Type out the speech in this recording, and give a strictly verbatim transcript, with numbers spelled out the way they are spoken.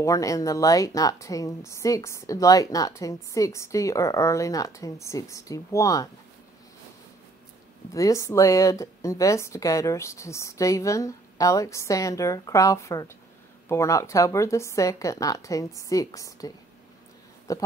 Born in the late nineteen sixty or early nineteen sixty-one. This led investigators to Stephen Alexander Crawford, born October the second, nineteen sixty. The